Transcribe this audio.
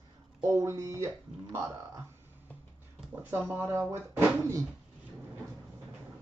Olli Maatta. What's a Mata with Oli?